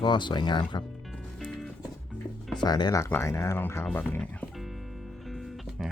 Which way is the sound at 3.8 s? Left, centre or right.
Left.